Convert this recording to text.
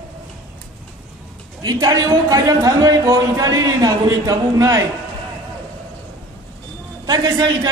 Italy o kaijak thangwi bo Italy ni nagorik tabuk nai. Tai kaisa Italy.